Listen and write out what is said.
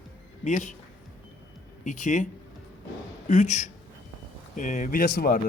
1, 2, 3 vidası vardır.